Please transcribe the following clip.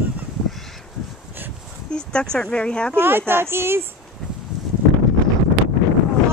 These ducks aren't very happy with us. Duckies.